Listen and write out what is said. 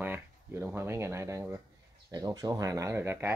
Hoa, vườn hoa mấy ngày nay đang có một số hoa nở rồi ra trái.